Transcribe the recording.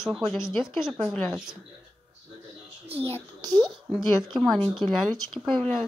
Выходишь, детки же появляются. Детки? Детки, маленькие лялечки появляются.